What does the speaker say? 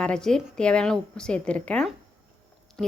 அரைச்சி தேவையான உப்பு சேர்த்துருக்கேன்.